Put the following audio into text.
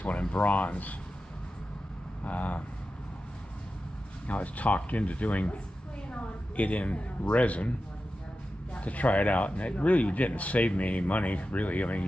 One in bronze. I was talked into doing it in resin to try it out, and it really didn't save me any money, really. I mean,